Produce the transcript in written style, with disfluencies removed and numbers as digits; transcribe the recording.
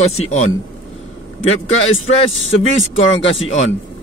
Kasih on. GrabCar Express service korang kasih on.